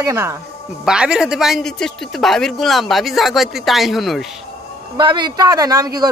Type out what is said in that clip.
লাগে না। ভাবির হাতে বাইন দিচ্ছিস, তুই তো ভাবির গোলাম, ভাবি যা কয় তুই তাই শুনুস। ভাবি টাকা দেয় না, আমি কি করবো?